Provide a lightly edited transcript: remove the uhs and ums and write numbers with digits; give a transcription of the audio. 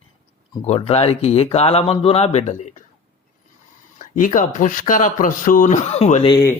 గొడ్రాలికి ఏ కాలమందునా బిడ్డలేడు. ఇక పుష్కర ప్రసూన వలె.